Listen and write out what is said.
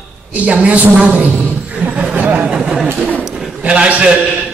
Y llamé a su madre. And I said,